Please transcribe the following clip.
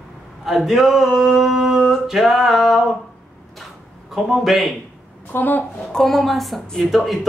Adeus! Tchau! Comam bem. Comam maçãs. E